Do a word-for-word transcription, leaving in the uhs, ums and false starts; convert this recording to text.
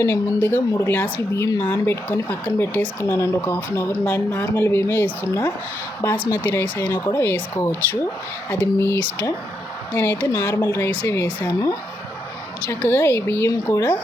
నేను ముందుగా మూడు గ్లాసులు బియ్యం నానబెట్టుకొని పక్కన పెట్టేసుకున్నానండి. ఒక half an hour. నేను నార్మల్ బియ్యమే వేస్తున్నా, బాస్మతి రైస్ అయినా కూడా వేసుకోవచ్చు, అది మీ ఇష్టం. నేనైతే నార్మల్ రైసే వేసాను. చక్కగా ఈ బియ్యం కూడా.